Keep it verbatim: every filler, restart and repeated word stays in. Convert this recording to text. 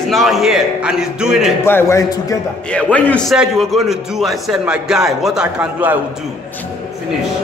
Now here and he's doing it. Dubai, we're in together. Yeah, when you said you were going to do, I said, my guy, what I can do, I will do. Finish.